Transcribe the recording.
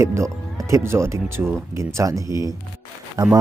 Athep joh ding chu ginchat ahi. Ama.